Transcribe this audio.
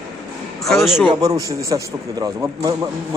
Хорошо. Але я беру 60 штук відразу. Ми